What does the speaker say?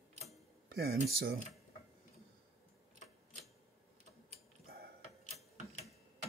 Pen, so.